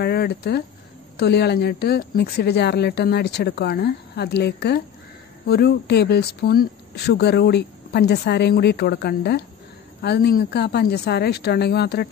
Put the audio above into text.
പഴം എടുത്ത് തൊലി കളഞ്ഞിട്ട് മിക്സിയുടെ ജാറിലിട്ടൊന്ന് അടിച്ചെടുക്കുകയാണ്. അതിലേക്ക് 1 table spoon sugar കൂടി, പഞ്ചസാരയും കൂടി ഇട്ട് കൊടുക്കുന്നുണ്ട്. അത് നിങ്ങൾക്ക് ആ പഞ്ചസാര ഇഷ്ടമുണ്ടെങ്കിൽ മാത്രം.